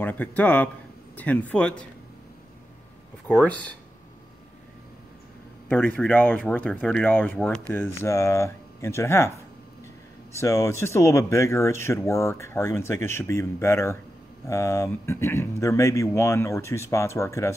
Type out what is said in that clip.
When I picked up 10 foot, of course, $33 worth or $30 worth is inch and a half. So it's just a little bit bigger. It should work. Argument's sake, it should be even better. There may be one or two spots where I could have